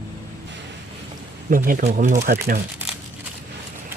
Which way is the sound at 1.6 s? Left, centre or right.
Right.